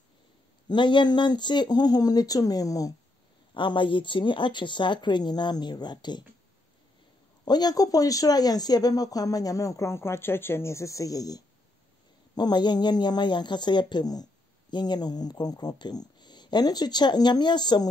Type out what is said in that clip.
Na yɛnnante honhom no tumi mu ama yɛtumi atwe saa akra nyinaa ma Awurade. Onyankopɔn nhyira yɛn sɛ yɛbɛma kwan ma Nyame Nkronkron akyerɛkyerɛ nea ɛsɛ sɛ yɛyɛ. Momma yɛnyɛ nneɛma yɛn ankasa yɛpɛ mu, yɛnyɛ no Honhom Kronkron pɛ mu. Ɛno nti kyɛ Nyame asɛm.